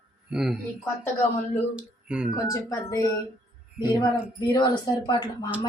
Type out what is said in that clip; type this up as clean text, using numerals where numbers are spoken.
ఈ కొత్త గమన్లు కొంచెం పెద్ద బీరువాల సరిపాట్లు మా అమ్మ.